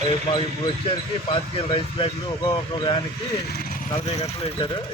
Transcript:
మాకు ఇప్పుడు వచ్చేసరికి 25 రైస్ బ్యాగులు ఒక్కొక్క వ్యాన్కి 40 గంటలు వేశారు.